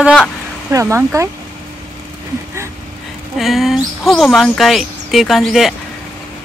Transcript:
がほら満開、ほぼ満開っていう感じで。